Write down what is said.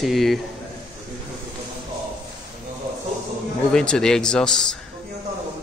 Moving to the exhaust.